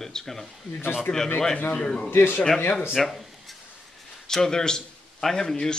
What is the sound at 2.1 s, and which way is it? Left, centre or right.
Speech, left.